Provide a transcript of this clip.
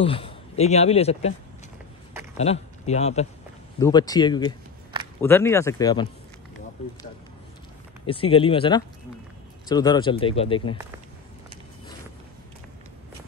एक यहाँ भी ले सकते हैं, है ना, यहाँ पे धूप अच्छी है क्योंकि उधर नहीं जा सकते अपन इसी गली में से ना। चलो उधर और चलते एक बार देखने।